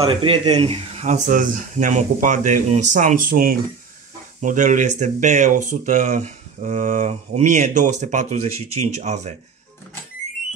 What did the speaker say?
Prieteni, astăzi ne-am ocupat de un Samsung. Modelul este B100 1245 AV.